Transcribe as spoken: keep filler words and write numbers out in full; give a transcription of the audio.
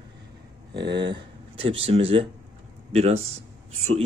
E, tepsimize biraz su.